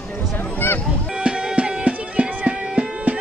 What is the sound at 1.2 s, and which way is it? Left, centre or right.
Music, right.